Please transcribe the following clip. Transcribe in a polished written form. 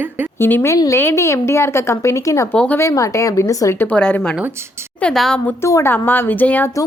இனிமேல் லேடி எம்டியா இருக்க கம்பெனிக்கு நான் போகவே மாட்டேன் அப்படின்னு சொல்லிட்டு போறாரு மனோஜ். அடுத்ததா முத்துவோட அம்மா விஜயா.